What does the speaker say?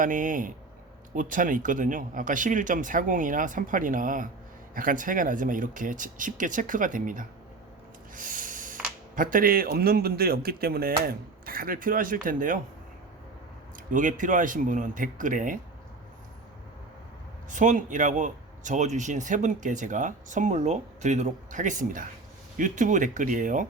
약간의 오차는 있거든요. 아까 11.40이나 38이나 약간 차이가 나지만 이렇게 쉽게 체크가 됩니다. 배터리 없는 분들이 없기 때문에 다들 필요하실 텐데요. 요게 필요하신 분은 댓글에 손이라고 적어주신 세 분께 제가 선물로 드리도록 하겠습니다. 유튜브 댓글이에요.